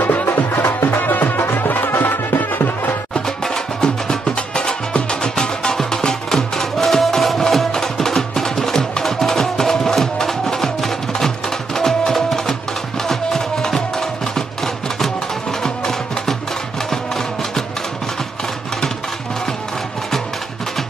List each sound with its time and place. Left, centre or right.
0.0 s music: left
0.8 s music: left
1.4 s music: left
3.4 s music: centre
15.6 s music: centre